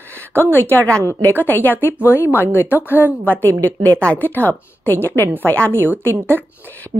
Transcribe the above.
Có người cho rằng để có thể giao tiếp với mọi người tốt hơn và tìm được đề tài thích hợp thì nhất định phải am hiểu tin tức.